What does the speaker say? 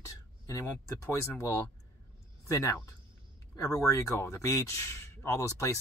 And it won't, the poison will thin out everywhere you go. The beach, all those places.